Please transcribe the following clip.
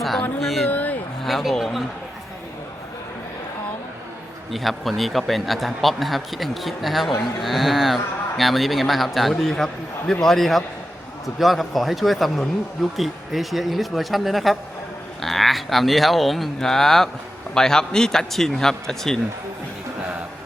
ษาอังกฤษครับผม นี่ครับคนนี้ก็เป็นอาจารย์ป๊อปนะครับ คิดแอนคิดนะครับผมงานวันนี้เป็นไงบ้างครับอาจารย์ โอ้ดีครับ เรียบร้อยดีครับ สุดยอดครับ ขอให้ช่วยสนับสนุนยูกิ Asia English Version ด้วยนะครับ ตามนี้ครับผมครับต่อไปครับนี่จัดชินครับจัดชิน สวัสดีครับ